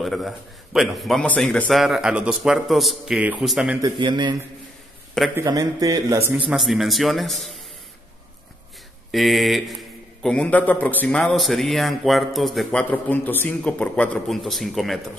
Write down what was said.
¿Verdad? Bueno, vamos a ingresar a los dos cuartos que justamente tienen prácticamente las mismas dimensiones. Con un dato aproximado serían cuartos de 4.5 por 4.5 metros.